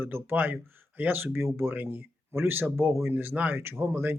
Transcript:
До паю, а я собі у бороні. Молюся Богу і не знаю, чого маленьку.